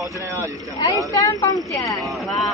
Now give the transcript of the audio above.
पहुंच रहे हैं आज इस टाइम। इस टाइम पहुंचे हैं। वाह।